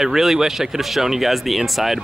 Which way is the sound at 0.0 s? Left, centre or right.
Centre.